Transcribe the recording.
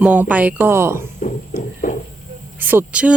มองไปก็ สดชื่